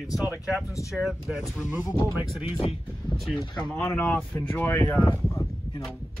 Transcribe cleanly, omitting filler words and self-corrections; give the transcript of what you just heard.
Installed a captain's chair that's removable, makes it easy to come on and off, enjoy